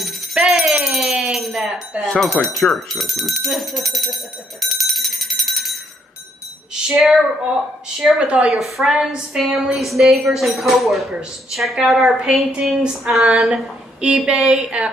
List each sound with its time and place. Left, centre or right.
0.0 s a sound: centre
2.0 s speech: centre
8.2 s speech: centre
8.5 s speech: centre